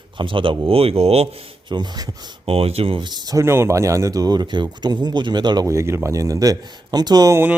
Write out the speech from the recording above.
감사하다고 이거 좀 설명을 많이 안 해도 이렇게 좀 홍보 좀 해달라고 얘기를 많이 했는데, 아무튼 오늘.